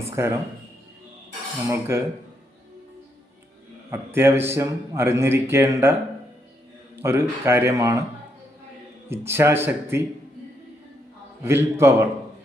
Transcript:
നമസ്കാരം. നമ്മൾക്ക് അത്യാവശ്യം അറിഞ്ഞിരിക്കേണ്ട ഒരു കാര്യമാണ് ഇച്ഛാശക്തി, will power.